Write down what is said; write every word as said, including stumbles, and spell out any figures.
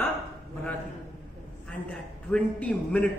बना दी। And that twenty minute.